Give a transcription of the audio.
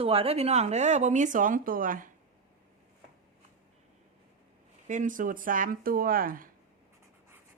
ตัวเด้อพี่น้องเด้อบ่มีสองตัว เป็นสูตรสามตัว